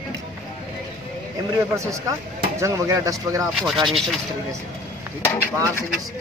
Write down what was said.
Emery paper से इसका जंग वगैरह डस्ट वगैरह आपको हटानी है सर इस तरीके से, ठीक है। बाहर से भी।